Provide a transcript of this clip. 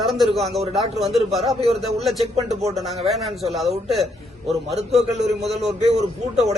திறந்திருக்கும், அங்க ஒரு டாக்டர் வந்திருப்பாரு. அப்ப இவர்த்த உள்ள செக் பண்ணிட்டு போட்டோம், நாங்க வேணாம்னு சொல்ல. அதை விட்டு ஒரு மருத்துவக் கல்லூரி முதல்வர் போய் ஒரு பூட்டை.